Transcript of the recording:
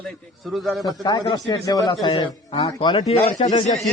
सुरू झाले. काय करा स्टेट लेवलला साहेब? हा क्वालिटी वरच्या दर्जाची.